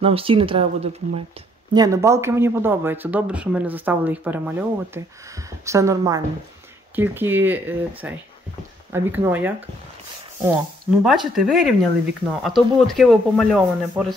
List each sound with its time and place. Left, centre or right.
0.0 s speech: right
11.0 s a man's voice: centre